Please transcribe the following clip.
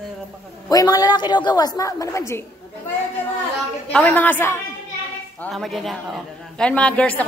Uy, mga lalaki daw gawas. Mana Banji? May mga sa... May dyan na, oo. Kaya mga girls na.